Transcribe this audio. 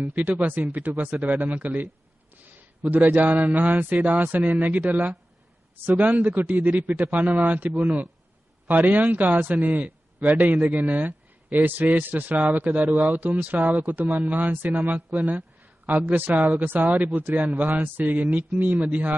පිටුපසින් පිටුපසට වැඩම කළේ. බුදුරජාණන් වහන්සේ ආසනයෙන් නැගිටලා සුගන්ධ කුටි ඉදිරිපිට පනවා තිබුණු පර්යංක ආසනයේ වැඩ ඉඳගෙන ඒ ශ්‍රේෂ්ඨ ශ්‍රාවක දරුවා උතුම් ශ්‍රාවකතුමන් වහන්සේ නමක් වන අග්‍ර ශ්‍රාවක සාරිපුත්‍රයන් වහන්සේගේ නික්මීම දිහා.